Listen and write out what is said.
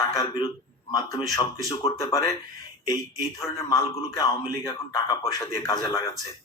টাকার বিরুদ্ধে মাধ্যমে সবকিছু করতে পারে। এই ধরনের মালগুলোকে আওয়ামী লীগ এখন টাকা পয়সা দিয়ে কাজে লাগাচ্ছে।